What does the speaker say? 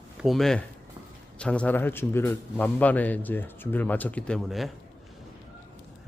봄에 장사를 할 준비를 만반에 이제 준비를 마쳤기 때문에.